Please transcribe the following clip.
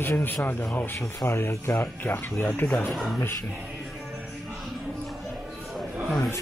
Inside the Horse and Farrier Gatley, I did have permission. And it's